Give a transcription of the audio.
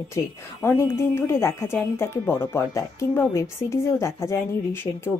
অনেক দিন ধরে দেখা যায়নি তাকে বড় পর্দায়, কিংবা ওয়েব সিরিজেও দেখা যায়নি ঋষেনকে।